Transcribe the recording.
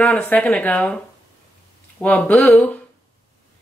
On a second ago. Well, boo.